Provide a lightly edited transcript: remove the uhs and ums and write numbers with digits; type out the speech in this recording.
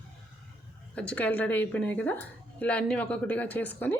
కజ్జికాయలు రెడీ అయిపోయినాయి కదా. ఇలా అన్నీ ఒక్కొక్కటిగా చేసుకొని.